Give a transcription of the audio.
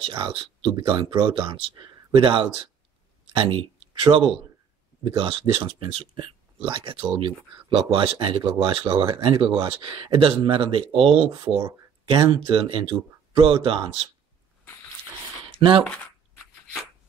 Out to becoming protons without any trouble, because this one spins, like I told you, clockwise, anti-clockwise, clockwise, anti-clockwise. It doesn't matter, they all four can turn into protons. Now,